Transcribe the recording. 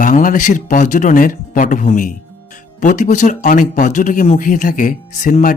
বাংলাদেশের পর্যটনের পটভূমি। প্রতি বছর অনেক পর্যটকই মুখিয়ে থাকে সেন্ট।